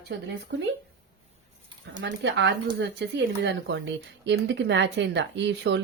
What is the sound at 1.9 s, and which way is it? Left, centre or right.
Speech, right.